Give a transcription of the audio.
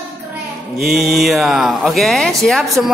Iya, oke, siap semua.